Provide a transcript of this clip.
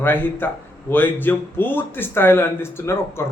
రహిత వైద్యం పూర్తి స్థాయిలో అందిస్తున్నారు. ఒక్క.